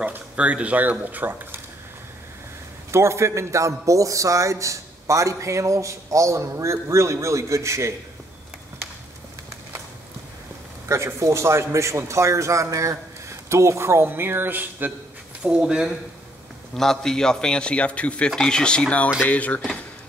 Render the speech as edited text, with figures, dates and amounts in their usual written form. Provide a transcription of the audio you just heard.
Truck. Very desirable truck. Door fitment down both sides, body panels, all in really, really good shape. Got your full-size Michelin tires on there, dual chrome mirrors that fold in, not the fancy F-250s you see nowadays or